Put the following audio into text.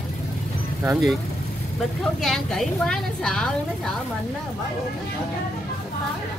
Làm gì? Bịt khẩu trang kỹ quá nó sợ mình đó, bởi vì nó.